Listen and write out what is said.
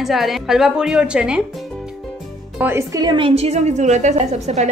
जा रहे हैं हलवा पूरी और चने। और इसके लिए हमें इन चीज़ों की ज़रूरत है। सबसे पहले।